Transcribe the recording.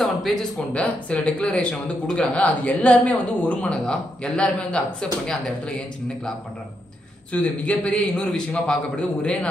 7 pages கொண்ட சில declaration வந்து கொடுக்குறாங்க. அது எல்லாருமே வந்து ஒரு மனதா எல்லாருமே வந்து அக்செப்ட் பண்ணி அந்த இடத்துல ஏன் சின்ன கிளாப் பண்றாங்க. ஸோ இது மிகப்பெரிய இன்னொரு விஷயமா பார்க்கப்படுது. ஒரே